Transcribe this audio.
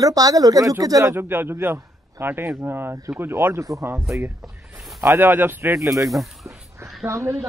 पागल हो क्या? झुक के चलो, झुक जाओ झुक जाओ, कांटे हैं इसमें। हाँ झुको और झुको, हाँ सही है। आ जाओ आ जाओ, स्ट्रेट ले लो एकदम। सामने भी।